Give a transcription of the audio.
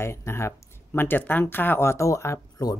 นะครับ มันจะตั้งค่า auto upload.